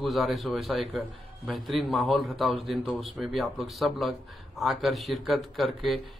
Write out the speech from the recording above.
गुजारे सो ऐसा एक बेहतरीन माहौल रहता उस दिन। तो उसमें भी आप लोग सब लोग आकर शिरकत करके।